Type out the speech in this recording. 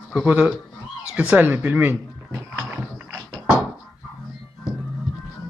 Какой-то специальный пельмень.